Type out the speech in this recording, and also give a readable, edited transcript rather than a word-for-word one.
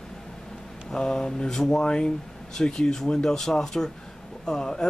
There's Wine, so you can use Windows software.